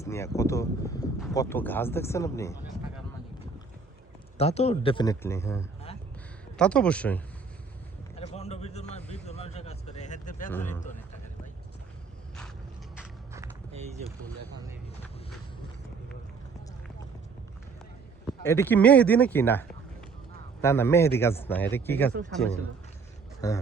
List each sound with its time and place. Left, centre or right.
0.0 s speech: centre
4.4 s speech: centre
8.1 s speech: centre
13.0 s walk: centre
18.3 s speech: centre
23.4 s speech: centre